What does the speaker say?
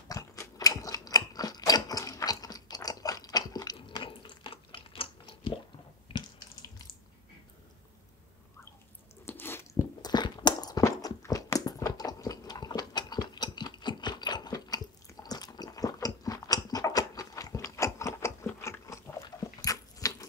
(no speech)